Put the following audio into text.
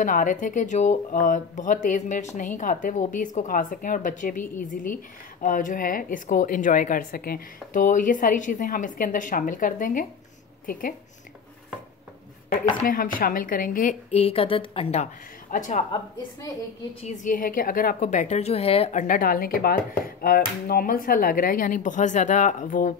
बना रहे थे कि जो बहुत तेज़ मिर्च नहीं खाते वो भी इसको खा सकें और बच्चे भी इजीली जो है इसको एंजॉय कर सकें। तो ये सारी चीज़ें हम इसके अंदर शामिल कर देंगे, ठीक है। और इसमें हम शामिल करेंगे एक अदद अंडा। अच्छा, अब इसमें एक ये चीज़ ये है कि अगर आपको बैटर जो है अंडा डालने के बाद नॉर्मल सा लग रहा है, यानी बहुत ज़्यादा वो